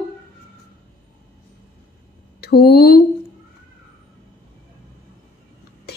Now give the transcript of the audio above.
2.